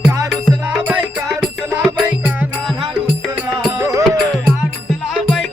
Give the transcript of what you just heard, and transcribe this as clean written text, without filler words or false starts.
का रुसला बाई, का रुसला बाई, कान्हा रुसला. का रुसला बाई.